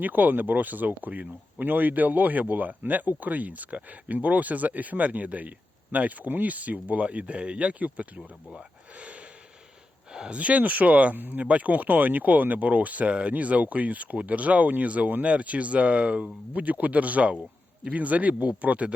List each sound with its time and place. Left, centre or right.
0.0 s speech: right
8.5 s a sound: right
10.3 s speech: right
11.2 s speech: right
11.4 s speech: right